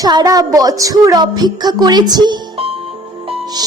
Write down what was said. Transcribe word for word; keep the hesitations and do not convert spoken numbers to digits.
সারা বছর অপেক্ষা করেছি।